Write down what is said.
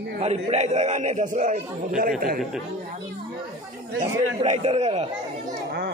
మరి ఇప్పుడే అవుతుంది కానీ దసరా పొద్దుగాల అవుతుంది. దసరా ఇప్పుడు అవుతుంది కదా.